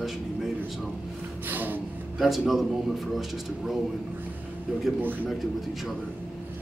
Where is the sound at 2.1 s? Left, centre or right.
Centre.